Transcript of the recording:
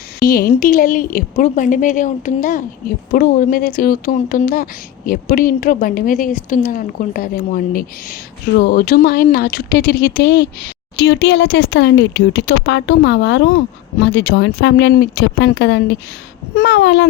ఏంటి లల్లి ఎప్పుడు బండి మీదే ఉంటుందా, ఎప్పుడు ఊరి మీదే తిరుగుతూ ఉంటుందా, ఎప్పుడు ఇంట్లో బండి మీదే ఇస్తుందని అనుకుంటారేమో అండి. రోజు మా ఆయన నా చుట్టే తిరిగితే డ్యూటీ ఎలా చేస్తానండి? డ్యూటీతో పాటు మా వారు, మాది జాయింట్ ఫ్యామిలీ అని మీకు చెప్పాను కదండి, మా వాళ్ళ.